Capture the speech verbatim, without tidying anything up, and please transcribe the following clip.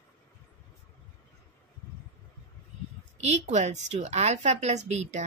Equals to alpha plus beta.